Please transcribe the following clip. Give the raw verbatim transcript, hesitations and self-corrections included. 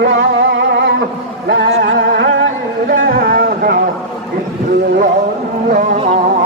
লা ইলাহা ইল্লাল্লাহ।